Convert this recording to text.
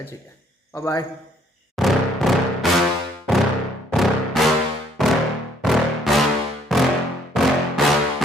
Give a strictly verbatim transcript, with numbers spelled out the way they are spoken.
Bye.